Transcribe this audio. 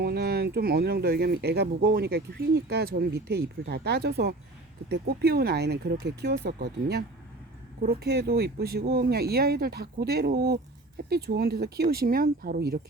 경우는 좀 어느 정도, 왜냐면 애가 무거우니까 이렇게 휘니까 저는 밑에 잎을 다 따줘서 그때 꽃 피운 아이는 그렇게 키웠었거든요. 그렇게 해도 이쁘시고 그냥 이 아이들 다 그대로 햇빛 좋은 데서 키우시면 바로 이렇게.